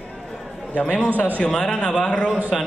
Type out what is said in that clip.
Llamemos a Xiomara Navarro.